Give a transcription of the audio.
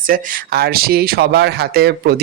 আর সেই সবার হাতে প্রদীপ।